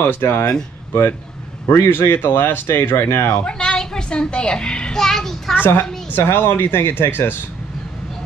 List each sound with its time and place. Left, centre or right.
0.0 s speech: left
1.7 s speech: left
3.4 s a sound: centre
5.6 s a woman's voice: left